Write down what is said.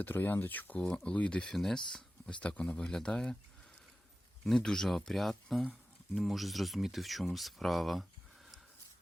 Трояндочку Луї де Фюнес. Ось так вона виглядає. Не дуже опрятна, не можу зрозуміти, в чому справа.